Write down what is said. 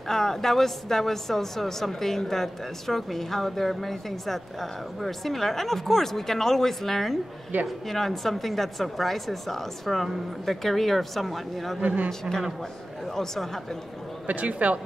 That was also something that struck me, how there are many things that were similar. And of course, we can always learn, you know, and something that surprises us from the career of someone, you know, which kind of what also happened. But you felt